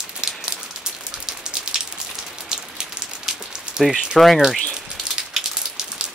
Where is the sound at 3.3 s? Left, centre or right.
Centre.